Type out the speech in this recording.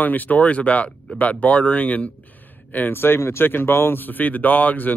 Me stories about bartering and saving the chicken bones to feed the dogs.